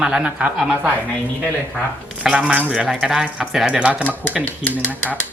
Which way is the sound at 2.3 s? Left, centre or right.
Right.